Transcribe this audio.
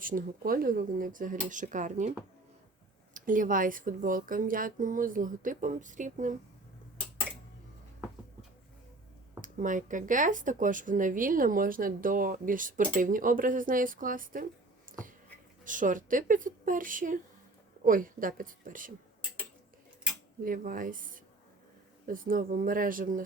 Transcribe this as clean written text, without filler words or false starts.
Кольору, вони взагалі шикарні. Levi's футболка в м'ятному з логотипом срібним. Майка Guess, також вона вільна, можна до більш спортивні образи з нею скласти. Шорти 501. Ой, да, 501. Levi's. Знову мережевна.